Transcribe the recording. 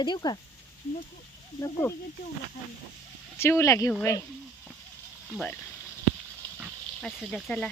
देऊ का? नको. चिवला घेऊ वय. बरं, असू द्या, चला.